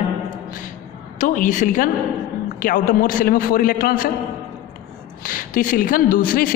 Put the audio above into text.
तो ये सिलिकॉन के outer most shell में 4 इलेक्ट्रॉन्स है, तो ये सिलिकॉन दूसरे।